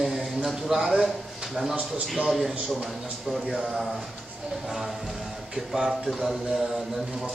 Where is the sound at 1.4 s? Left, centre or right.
Centre.